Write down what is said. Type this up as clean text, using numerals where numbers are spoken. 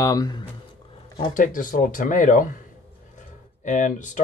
I'll take this little tomato and start.